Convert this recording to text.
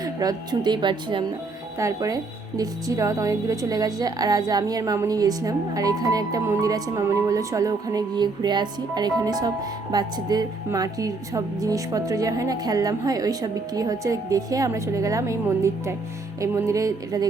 রথ ছুঁতেই পারছিলাম না। তারপরে দেখছি রথ অনেক দূরে চলে গেছে। আর আজ আমি আর মামনি গিয়েছিলাম। আর এখানে একটা মন্দির আছে, মামনি বললো চলো ওখানে গিয়ে ঘুরে আসি। আর এখানে সব বাচ্চাদের মাটির সব জিনিসপত্র যে হয় না, খেলনাম হয়, ওই সব বিক্রি হচ্ছে। দেখে আমরা চলে গেলাম এই মন্দিরটায়। এই মন্দিরে এটা।